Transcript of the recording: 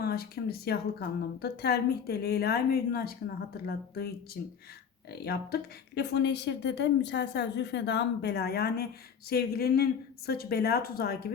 Aşık hem de siyahlık anlamında. Telmih de Leyla Mecnun aşkını hatırlattığı için yaptık. Lefu Neşir'de de müselsel zülfü dam bela, yani sevgilinin saçı bela tuzağı gibi.